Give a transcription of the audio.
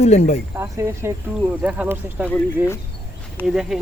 তুলেন ভাই। কাছে এসে একটু দেখানোর চেষ্টা করি যে এই দেখেন।